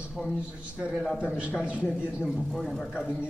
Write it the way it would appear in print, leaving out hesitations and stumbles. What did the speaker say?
Wspomnieć, że 4 lata mieszkaliśmy w jednym pokoju w Akademii.